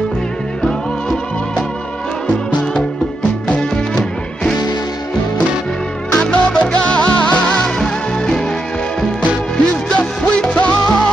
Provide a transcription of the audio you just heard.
I know the guy, he's just sweet talk.